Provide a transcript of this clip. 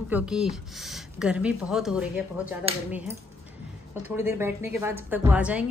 क्योंकि गर्मी बहुत हो रही है, बहुत ज़्यादा गर्मी है। और थोड़ी देर बैठने के बाद जब तक वो आ जाएंगे।